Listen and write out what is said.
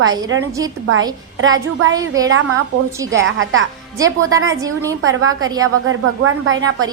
રણજીતભાઈ, રાજુભાઈ વેડામાં પહોંચી ગયા હતા, જે પોતાના જીવની પરવા કર્યા વગર ભગવાનભાઈના.